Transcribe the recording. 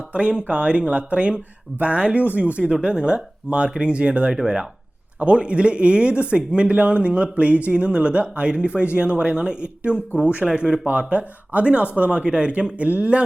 അത്രയും കാര്യങ്ങൾ, അത്രയും വാല്യൂസ് യൂസ് ചെയ്തിട്ട് നിങ്ങൾ മാർക്കറ്റിംഗ് ചെയ്യേണ്ടതായിട്ട് വരാം. അപ്പോൾ ഇതിൽ ഏത് സെഗ്മെൻറ്റിലാണ് നിങ്ങൾ പ്ലേ ചെയ്യുന്നത് എന്നുള്ളത് ഐഡൻറ്റിഫൈ ചെയ്യുക എന്ന് പറയുന്നതാണ് ഏറ്റവും ക്രൂഷ്യൽ ആയിട്ടുള്ള ഒരു പാർട്ട്. അതിനാസ്പദമാക്കിയിട്ടായിരിക്കും എല്ലാ